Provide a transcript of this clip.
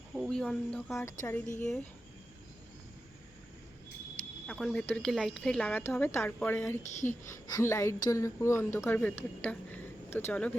খুবই অন্ধকার চারিদিকে। এখন ভেতরে গিয়ে লাইট ফাইট লাগাতে হবে, তারপরে আর কি লাইট জ্বলবে, পুরো অন্ধকার ভেতরটা। তো চলো।